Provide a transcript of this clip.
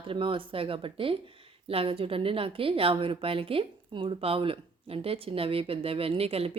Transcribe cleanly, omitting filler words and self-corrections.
మాత్రమే వస్తాయి కాబట్టి ఇలాగ చూడండి, నాకు 50 రూపాయలకి 3 పావులు, అంటే చిన్నవి పెద్దవి అన్నీ కలిపి.